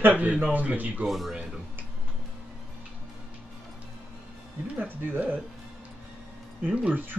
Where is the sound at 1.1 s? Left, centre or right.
Centre.